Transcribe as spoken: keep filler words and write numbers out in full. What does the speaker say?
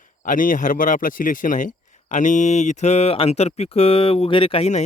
आणि हरभरा आपला सिलेक्शन आहे आणि इथं आंतरपीक वगैरे काही नाही.